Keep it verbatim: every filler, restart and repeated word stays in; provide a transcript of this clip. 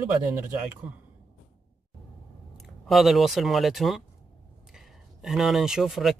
وبعدين نرجع لكم. هذا الوصل مالتهم. هنا نشوف.